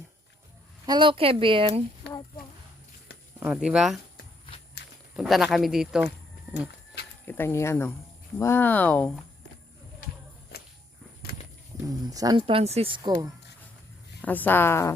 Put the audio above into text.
Hello, Kevin. Bye po. Oh, di ba? Punta na kami dito. Kita niyo yan, oh. Wow. San Francisco. Asa.